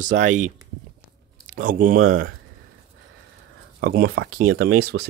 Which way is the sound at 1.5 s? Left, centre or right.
Right.